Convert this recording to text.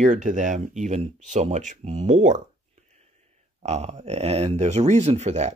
To them even so much more. And there's a reason for that.